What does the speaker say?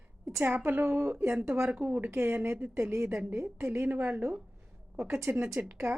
చేపలు ఎంతవరకు ఉడికాయి అనేది తెలియదండి. తెలియని వాళ్ళు ఒక చిన్న చిట్కా.